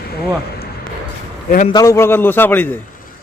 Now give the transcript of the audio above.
એ હંતાળું પડે, લોસા પડી જાય.